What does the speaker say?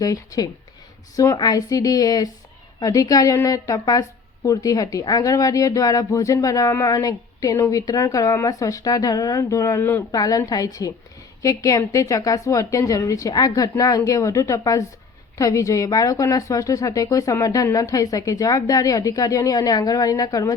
ગઈ છે. શું આઈસીડીએસ અધિકારીઓની તપાસ પૂરતી હતી? આંગણવાડીઓ દ્વારા ભોજન બનાવવામાં અને તેનું વિતરણ કરવામાં સ્વચ્છતા ધારાધોરણોનું પાલન થાય છે કે કેમ તે ચકાસવું અત્યંત જરૂરી છે. આ ઘટના અંગે વધુ તપાસ થવી જોઈએ. બાળકોના સ્વાસ્થ્ય સાથે કોઈ સમાધાન ન થઈ શકે. જવાબદારી અધિકારીઓની અને આંગણવાડીના કર્મચારીઓની.